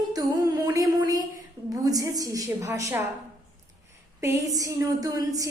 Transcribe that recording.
কিন্তু মনে মনে বুঝেছি সে ভাষা, পেয়েছি নতুন।